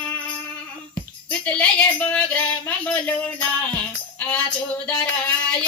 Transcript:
Bethlehem గ్రామములోన ఆసుదరాయ.